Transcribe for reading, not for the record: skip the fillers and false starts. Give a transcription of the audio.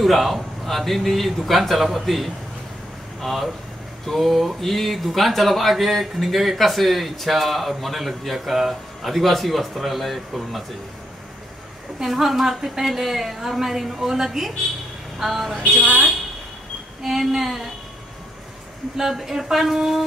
उराँव, नीन ई दुकान चलाबअदी, तो ई दुकान चलाबआ गे निंगा गे एकासे इच्छा और मने लग्गिया का आदिवासी वस्त्रालय खोलना चाहिए? एन होरमर ती पहले होरमारिन ओ लगी और जोहार। एन मतलब एड़पा नू।